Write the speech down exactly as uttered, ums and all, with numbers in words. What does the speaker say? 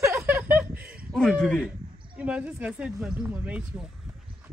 Uri kunditumirei? Imazvizwa said madhumwa maityiwa.